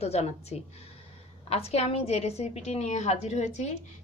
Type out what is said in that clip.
জানাচ্ছি। আজকে আমি যে রেসিপিটি নিয়ে হাজির হয়েছি